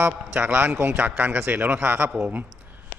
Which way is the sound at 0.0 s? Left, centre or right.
Right.